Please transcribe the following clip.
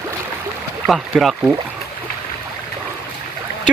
Tah piraku.